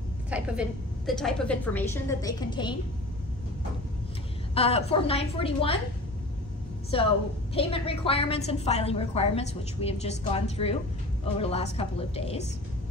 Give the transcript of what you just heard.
The type of information that they contain. Form 941, so payment requirements and filing requirements, which we have just gone through over the last couple of days.